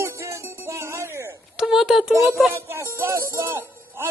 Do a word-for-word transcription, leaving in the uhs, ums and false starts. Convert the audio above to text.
Tumota, tumota.